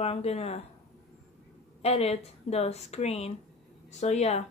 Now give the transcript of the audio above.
I'm gonna edit the screen. So yeah.